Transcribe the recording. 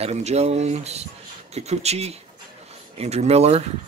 Adam Jones, Kikuchi, Andrew Miller.